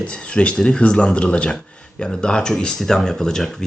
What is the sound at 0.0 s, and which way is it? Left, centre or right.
Speech, left.